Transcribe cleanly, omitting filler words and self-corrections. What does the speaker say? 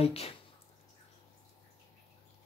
Make.